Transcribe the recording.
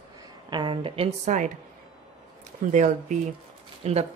And inside there'll be, in the